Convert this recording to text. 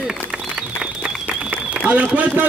A la cuenta.